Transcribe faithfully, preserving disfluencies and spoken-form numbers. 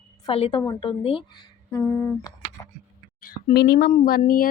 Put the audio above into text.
ఫలితం ఉంటుంది. Minimum one year.